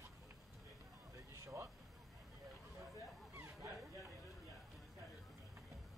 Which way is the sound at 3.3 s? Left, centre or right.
Right.